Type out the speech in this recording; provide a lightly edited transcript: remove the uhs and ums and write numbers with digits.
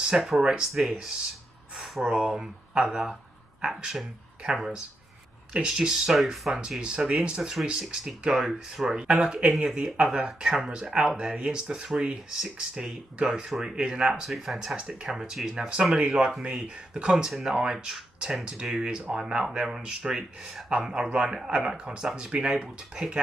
Separates this from other action cameras. It's just so fun to use. So the Insta360 Go 3, and like any of the other cameras out there, the Insta360 Go 3 is an absolute fantastic camera to use. Now, for somebody like me, the content that I tend to do is I'm out there on the street, I run and that kind of stuff, and just being able to pick